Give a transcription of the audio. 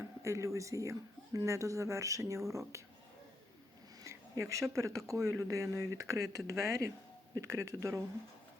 Ілюзії, недозавершені уроки. Якщо перед такою людиною відкрити двері, відкрити дорогу,